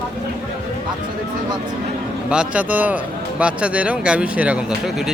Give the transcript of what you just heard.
বাচ্চা তো বাচ্চা যেরকম গাভী সেরকম দর্শক, দুটি।